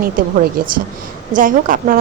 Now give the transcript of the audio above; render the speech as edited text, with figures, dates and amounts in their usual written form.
পানিতে ভরে গেছে। যাই হোক, আপনারা।